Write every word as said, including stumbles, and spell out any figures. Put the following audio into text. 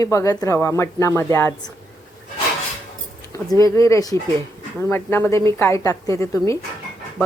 बघत राहा. मटणामध्ये आज आज वेगळी रेसिपी आहे आणि मटणामध्ये मी काय टाकते ते तुम्ही.